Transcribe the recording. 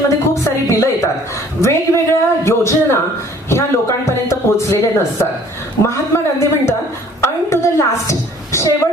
मध्ये खूप सारी बिलं येतात, वेगवेगळ्या योजना ह्या लोकांपर्यंत पोहोचलेल्या नसतात. महात्मा गांधी म्हणतात, अन to the last, शेवट.